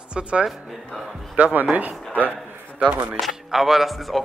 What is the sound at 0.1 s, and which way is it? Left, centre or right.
Speech, right.